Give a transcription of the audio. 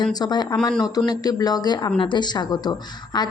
সবাই? আমার নতুন একটি ব্লগে আপনাদের স্বাগত। আজ।